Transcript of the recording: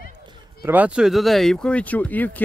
Prebacuje, dodaje Ivkoviću, Ivke.